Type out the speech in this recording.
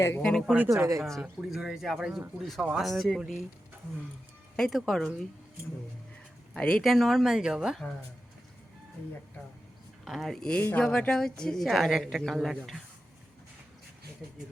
এখানে কুড়ি ধরে গেছে। হ্যাঁ, কুড়ি ধরে গেছে, আবার এই যে কুড়ি সব আসছে। আবার কুড়ি। এই তো করবি। আর এটা নর্মাল জবা। হ্যাঁ, এই একটা। আর এই জবাটা হচ্ছে যে আর একটা কালারটা। এটা।